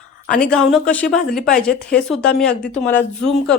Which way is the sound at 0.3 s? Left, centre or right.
Centre.